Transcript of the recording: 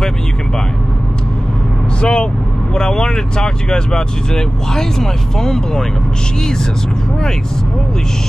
Equipment you can buy. So what I wanted to talk to you guys about today, why is my phone blowing up? Jesus Christ, holy.